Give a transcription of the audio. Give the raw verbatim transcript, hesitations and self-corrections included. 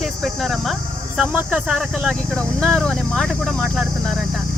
చేసి పెట్టినారమ్మా, సమ్మక్క సారక్కలాగా ఇక్కడ ఉన్నారు అనే మాట కూడా మాట్లాడుతున్నారంట.